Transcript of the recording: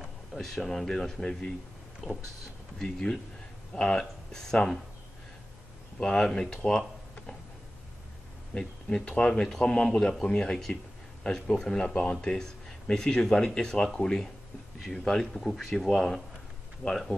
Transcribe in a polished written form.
Je suis en anglais, donc je mets oups, virgule, à Sam. Voilà mes trois membres de la première équipe. Là, je peux refermer la parenthèse. Mais si je valide, elle sera collée. Je valide pour que vous puissiez voir. Hein. Voilà.